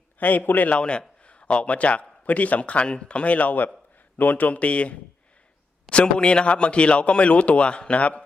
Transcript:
ให้ผู้เล่นเราเนี่ยออกมาจากพื้นที่สำคัญทำให้เราแบบโดนโจมตี ซึ่งพวกนี้นะครับบางทีเราก็ไม่รู้ตัวนะครับ